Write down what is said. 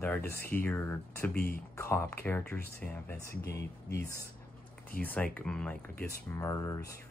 They're just here to be cop characters to investigate these like I guess murders.